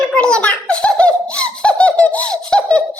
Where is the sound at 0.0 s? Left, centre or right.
Centre.